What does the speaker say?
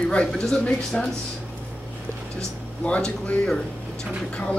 Right, but does it make sense, just logically or in terms of common